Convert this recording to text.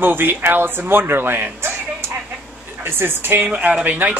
Movie Alice in Wonderland. This came out of a